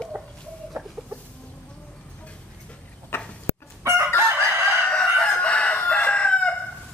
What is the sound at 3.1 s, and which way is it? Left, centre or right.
Tick-tock, left.